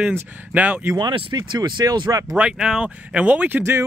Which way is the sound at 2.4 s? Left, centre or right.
Centre.